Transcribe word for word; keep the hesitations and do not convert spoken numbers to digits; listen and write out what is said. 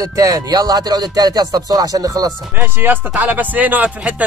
الثاني، يلا هات العود الثالث يا اسطى بسرعة عشان نخلصها. ماشي يا اسطى، تعالى بس إيه نقعد في الحتة.